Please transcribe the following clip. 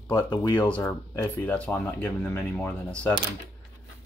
But the wheels are iffy. That's why I'm not giving them any more than a 7.